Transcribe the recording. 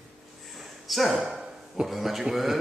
So, what are the magic words?